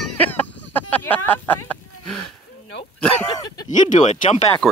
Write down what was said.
Yeah. Nope. You do it. Jump backward.